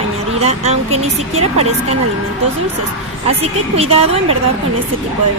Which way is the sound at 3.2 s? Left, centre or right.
Centre.